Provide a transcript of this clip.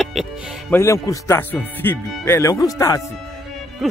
Mas ele é um crustáceo anfíbio. É, ele é um crustáceo.